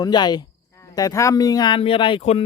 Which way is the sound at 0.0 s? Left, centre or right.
Centre.